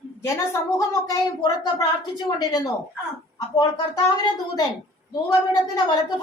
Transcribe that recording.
ജനസമൂഹമൊക്കെയും പുറത്ത് പ്രാർത്ഥിച്ചുകൊണ്ടിരുന്നു. അപ്പോൾ കർത്താവിന്റെ ദൂതൻ ധൂപപീഠത്തിന്റെ വലത്തു.